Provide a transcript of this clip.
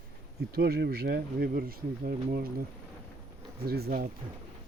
І теж вже виборочно можна зрізати.